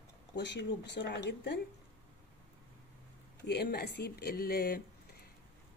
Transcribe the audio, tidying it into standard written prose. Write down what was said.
واشيله بسرعة جدا، يا اما اسيب.